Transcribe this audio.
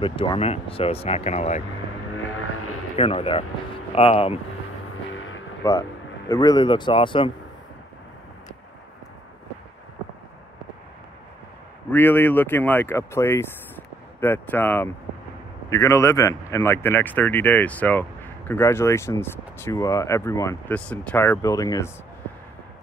Bit dormant, so it's not gonna like here nor there. But it really looks awesome. Really looking like a place that you're gonna live in like the next 30 days. So congratulations to everyone. This entire building is